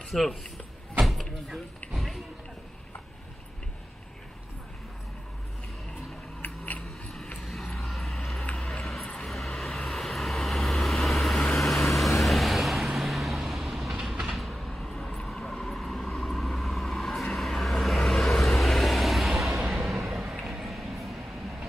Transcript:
Опсэу.